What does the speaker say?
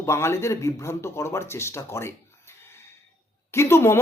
বাঙালিদের বিভ্রান্ত করবার চেষ্টা করে। কিন্তু।